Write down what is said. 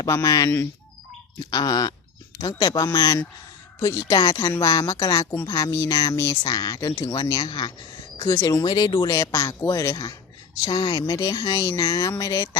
ประมาณ ตั้งแต่ประมาณพฤศจิกาธันวามกรากุมภามีนาเมษาจนถึงวันนี้ค่ะ คือเสรุงไม่ได้ดูแลป่ากล้วยเลยค่ะ ใช่ไม่ได้ให้น้ำไม่ได้